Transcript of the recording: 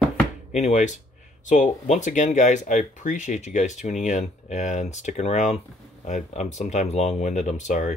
Anyways, so once again, guys, I appreciate you guys tuning in and sticking around. I'm sometimes long-winded, I'm sorry.